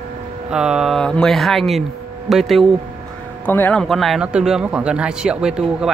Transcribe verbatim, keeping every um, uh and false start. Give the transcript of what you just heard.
uh, mười hai nghìn bê tê u, có nghĩa là một con này nó tương đương với khoảng gần hai triệu bê tê u các bạn.